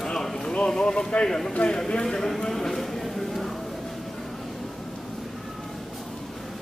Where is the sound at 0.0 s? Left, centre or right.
Centre.